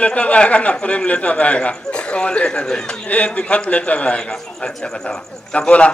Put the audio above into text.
Letter रहेगा ना प्रेम letter रहेगा। कौन लेटर है? ये दुखद लेटर रहेगा। अच्छा बताओ, तब बोला।